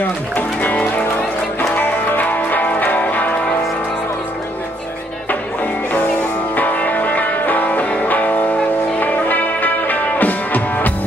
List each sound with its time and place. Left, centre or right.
1.8 s music: left
6.5 s music: left